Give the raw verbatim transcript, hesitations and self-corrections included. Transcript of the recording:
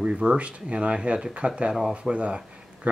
Reversed, and I had to cut that off with a